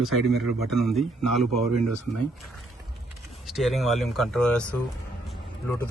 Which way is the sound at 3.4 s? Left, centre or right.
Centre.